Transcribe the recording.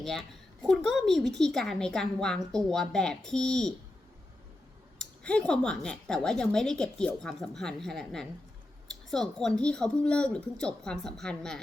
เงี้ย คุณก็มีวิธีการในการวางตัวแบบที่ ให้ความหวังไงแต่ว่ายังไม่ได้เก็บเกี่ยวความสัมพันธ์ขนาดนั้น ส่วนคนที่เขาเพิ่งเลิกหรือเพิ่งจบความสัมพันธ์มา